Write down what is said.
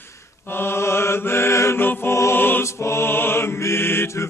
Are there no foes for me to